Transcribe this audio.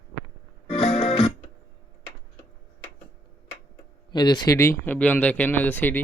এই যে CD everyone দেখেন, এই যে সিডি।